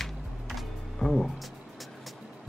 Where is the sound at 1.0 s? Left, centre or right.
Centre.